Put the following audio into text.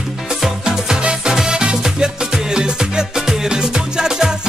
¿Qué tú quieres? ¿Qué tú quieres, muchachas?